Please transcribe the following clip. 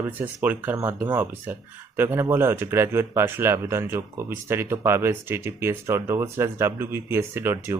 Services পরীক্ষার মাধ্যমে officer. তো এখানে বলা হয়েছে গ্র্যাজুয়েট পাশ হলে আবেদনযোগ্য। বিস্তারিত পাবে https://wbpsc.gov।